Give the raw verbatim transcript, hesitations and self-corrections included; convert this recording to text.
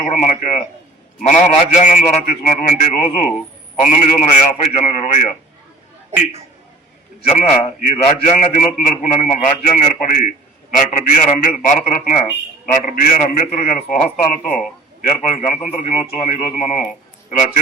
కూడా మనకి మన రాజ్యాంగం ద్వారా తెచ్చుకున్నటువంటి రోజు పంతొమ్మిది వందల యాభై జనవరి ఇరవై ఆరు. ఈ జన ఈ రాజ్యాంగ దినోత్సవం జరుపుకోవడానికి మన రాజ్యాంగం ఏర్పడి doctor BR Ambedkar, Bharat Ratna doctor BR Ambedkar గారి స్వహస్తాలతో ఏర్పడిన గణతంత్ర దినోత్సవాన్ని ఈ రోజు మనం ఇలా.